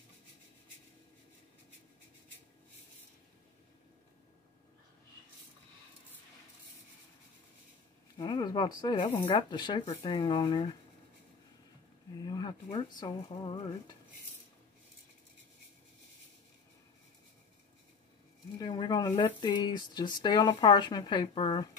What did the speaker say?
I was about to say, that one got the shaker thing on there. You don't have to work so hard. And then we're going to let these just stay on the parchment paper.